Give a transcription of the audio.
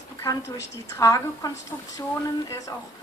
Bekannt durch die Tragekonstruktionen. Er ist auch